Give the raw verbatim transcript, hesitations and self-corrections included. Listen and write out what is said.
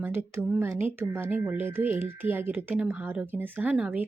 ಅಂದರೆ ತುಂಬಾ ತುಂಬಾ ಒಳ್ಳೆಯದು, ಹೆಲ್ತಿಯಾಗಿರುತ್ತೆ. ನಮ್ಮ ಆರೋಗ್ಯನೂ ಸಹ ನಾವೇ.